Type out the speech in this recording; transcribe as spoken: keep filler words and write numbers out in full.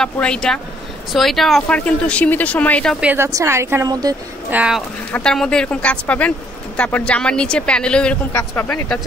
পুরো এটা। সো এটা অফার কিন্তু সীমিত সময়, এটাও পেয়ে যাচ্ছেন। আর এখানের মধ্যে হাতার মধ্যে এরকম কাজ পাবেন, তারপর জামার নিচে প্যানেলেও এরকম কাজ পাবেন। এটা হচ্ছে।